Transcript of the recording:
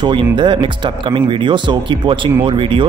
Show in the next upcoming video. So keep watching more videos.